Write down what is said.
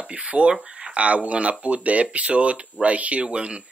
Before, we're gonna put the episode right here when